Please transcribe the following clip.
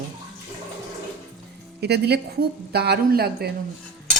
এটা দিলে খুব দারুণ লাগবে একদম।